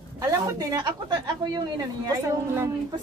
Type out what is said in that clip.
Alam mo din, ako yung ina niya, yung.